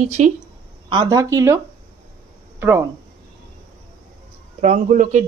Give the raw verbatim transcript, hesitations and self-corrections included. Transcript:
নিয়েছি আধা kilo prawn. প্রনগুলোকে।